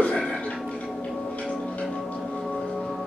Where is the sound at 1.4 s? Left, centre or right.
Left.